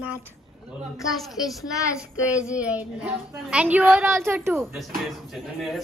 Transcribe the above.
Because Krishna is crazy right now. And you are also too.